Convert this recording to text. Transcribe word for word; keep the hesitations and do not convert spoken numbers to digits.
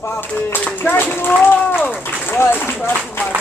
Poppy! Crack in the wall! What? Scratching my